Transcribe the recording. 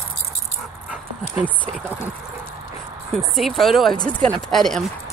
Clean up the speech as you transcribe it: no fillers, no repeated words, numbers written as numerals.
I see him. See, Frodo, I'm just going to pet him.